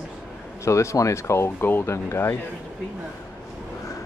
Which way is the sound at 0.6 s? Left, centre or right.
Left.